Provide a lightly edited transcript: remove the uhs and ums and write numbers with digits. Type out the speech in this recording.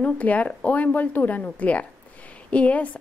Nuclear o envoltura nuclear, y es